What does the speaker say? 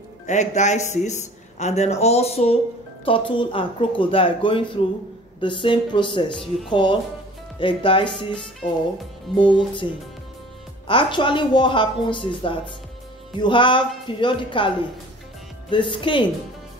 Ecdysis, and then also turtle and crocodile going through the same process you call ecdysis or molting. Actually, what happens is that you have periodically the skin.